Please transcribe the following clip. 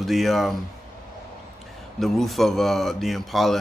The roof of the Impala.